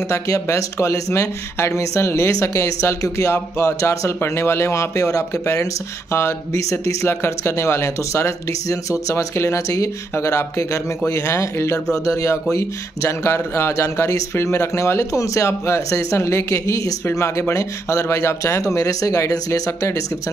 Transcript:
ताकि आप best college में एडमिशन ले सकें इस साल, क्योंकि आप 4 साल पढ़ने वाले हैं वहाँ पे और आपके पेरेंट्स 20 से 30 लाख खर्च करने वाले हैं। तो सारा डिसीजन सोच समझ के लेना चाहिए। अगर आपके घर में कोई है एल्डर ब्रदर या कोई जानकारी इस फील्ड में रखने वाले, तो उनसे आप सजेशन लेके ही इस फील्ड में आगे बढ़ें। अदरवाइज आप चाहें तो मेरे से गाइडेंस ले सकते हैं। डिस्क्रिप्शन।